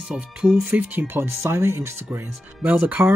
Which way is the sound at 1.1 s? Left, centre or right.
Right.